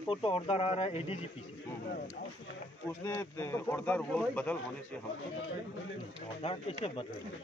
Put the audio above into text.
को तो ऑर्डर आ रहा है ADGP से। उसने ऑर्डर वो बदल होने से हमको ऑर्डर कैसे बदल?